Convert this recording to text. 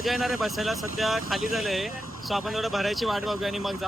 येणार आहे बसायला, सध्या खाली झालंय. सो आपण थोडं भरायची वाट बघूया आणि मग जाऊ.